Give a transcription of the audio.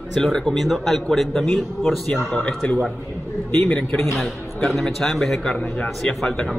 Se los recomiendo al 40.000% este lugar. Y miren qué original, carne mechada en vez de carne, ya hacía falta cambiar.